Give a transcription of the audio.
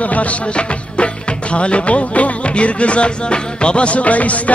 Harçlık. Talip oldum bir kıza, babası da ister.